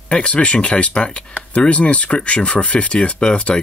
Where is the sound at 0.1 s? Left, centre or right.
Left.